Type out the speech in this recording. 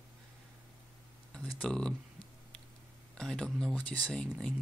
A little, I don't know what you're saying in